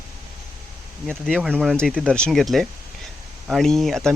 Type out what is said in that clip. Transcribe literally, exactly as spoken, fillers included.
मी आता देव हनुमानांचं इथे दर्शन घेतलं आहे आणि आता.